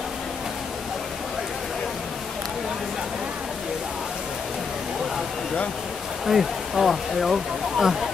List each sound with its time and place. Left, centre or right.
6.2 s speech: centre